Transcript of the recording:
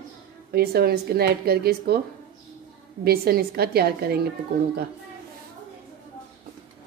और ये सब हम इसके अंदर ऐड करके इसको बेसन इसका तैयार करेंगे पकौड़ों का।